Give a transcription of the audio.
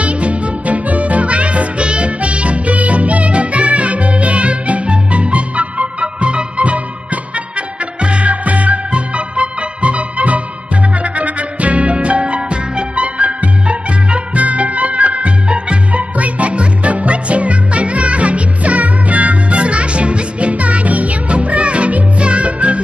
Воспитание. Только тот, кто очень нам понравится, с нашим воспитанием управится.